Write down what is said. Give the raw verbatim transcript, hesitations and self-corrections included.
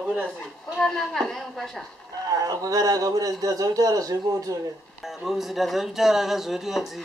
Buda sei? Kwakanaka nhai mukwasha. Ah, kwakanaka buda, ndazva kutaura zvemoto. Momuzi, ndazva kutaura akazoti kanzi.